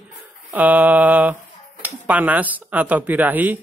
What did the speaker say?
panas atau birahi.